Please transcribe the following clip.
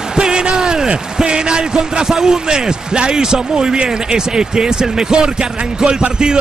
Penal, penal contra Fagúndez. La hizo muy bien, es que es el mejor que arrancó el partido.